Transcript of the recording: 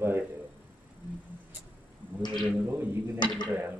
봐야 돼요. 무회전으로 2분의 1보다.